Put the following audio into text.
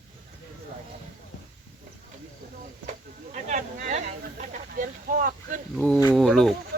อากาศเย็นหอบขึ้น โอ้ลูก